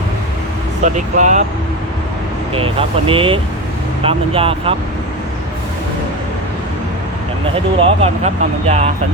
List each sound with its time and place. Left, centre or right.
0.9 s speech: right
2.6 s speech: right
7.8 s speech: right